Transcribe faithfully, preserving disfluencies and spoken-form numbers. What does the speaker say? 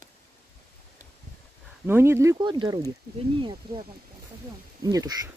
Но они далеко от дороги? Да нет, рядом прям, пойдем. Нет уж.